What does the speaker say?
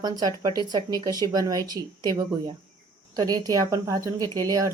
आपण चटपटीत चटणी कशी बनवायची ते बघूया. तर येथे आपण भाजून घेतलेले.